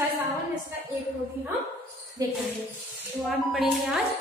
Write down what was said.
सावन मिश्रा 1 को भी हम देखेंगे। तो आप पढ़ेंगे आज।